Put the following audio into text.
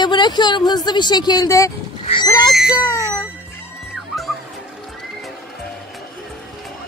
Bırakıyorum hızlı bir şekilde. Bıraktım.